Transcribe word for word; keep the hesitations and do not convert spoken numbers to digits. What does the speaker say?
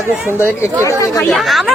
খুব সুন্দর। এক- এক- এক- আমরা।